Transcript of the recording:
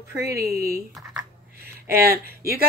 Pretty. And you guys.